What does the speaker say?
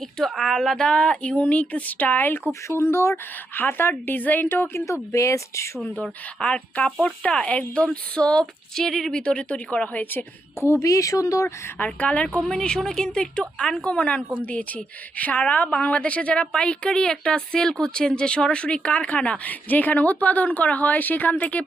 একটু আলাদা unique style, খুব সুন্দর। হাতার ডিজাইনটাও কিন্তু বেস্ট সুন্দর। আর কাপড়টা একদম সফট চেরির ভিতরে তৈরি করা হয়েছে, খুবই সুন্দর। আর কালার কম্বিনেশনও কিন্তু একটু আনকমন আনকমন দিয়েছি। সারা বাংলাদেশে যারা পাইকারি একটা সেল করছেন, যে সরাসরি কারখানা যেখানে উৎপাদন করা হয় সেখান থেকে।